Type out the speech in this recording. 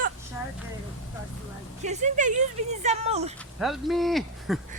İşaret verelim tutarsınlar. Kesinlikle 100 bin izlenme olur. Help me.